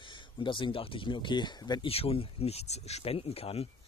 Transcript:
Und deswegen dachte ich mir, okay, wenn ich schon nichts spenden kann,